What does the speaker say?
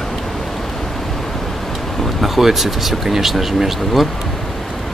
Вот, находится это все, конечно же, между гор.